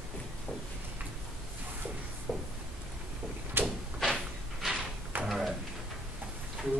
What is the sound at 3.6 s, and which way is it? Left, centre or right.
Door, right.